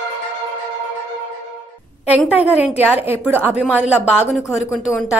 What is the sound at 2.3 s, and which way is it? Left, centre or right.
A woman's voice, right.